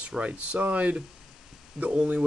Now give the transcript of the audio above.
Right side. The only way.